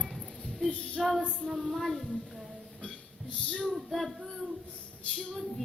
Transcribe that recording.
Безжалостно маленькая, жил да был человек.